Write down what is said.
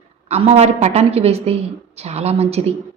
అమ్మవారి పటానికి వేస్తే చాలా మంచిది.